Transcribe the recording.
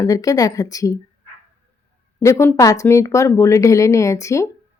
আপনাদেরকে দেখাচ্ছি। দেখুন, 5 মিনিট পর বলে ঢেলে নিয়েছি।